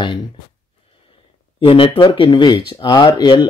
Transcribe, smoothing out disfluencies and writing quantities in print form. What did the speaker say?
A network in which R, L